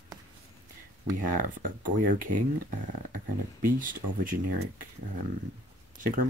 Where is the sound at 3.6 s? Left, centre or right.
Right.